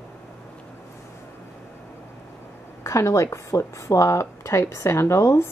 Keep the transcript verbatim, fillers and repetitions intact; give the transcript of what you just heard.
Kind of like flip-flop type sandals.